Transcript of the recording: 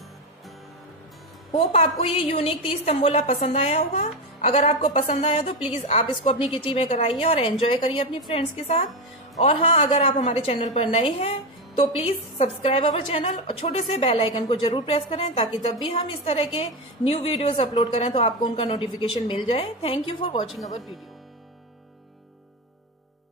Hope आपको ये unique Teej tambola पसंद आया होगा। अगर आपको पसंद आया तो प्लीज आप इसको अपनी किटी में कराइए और एंजॉय करिए अपनी फ्रेंड्स के साथ। और हाँ, अगर आप हमारे चैनल पर नए हैं तो please subscribe our channel और छोटे से बेल आइकन को जरूर प्रेस करें ताकि जब भी हम इस तरह के new videos upload करें तो आपको उनका नोटिफिकेशन मिल जाए। Thank you for watching our video.